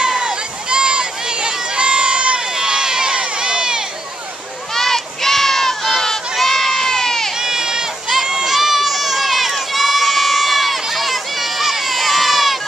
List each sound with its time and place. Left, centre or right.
0.3 s run: right
4.7 s crowd: centre
7.3 s sheep: centre
8.5 s run: centre